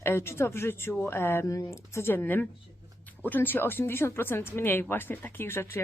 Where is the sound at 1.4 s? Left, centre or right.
Left.